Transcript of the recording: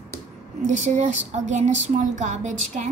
This is again a small garbage can.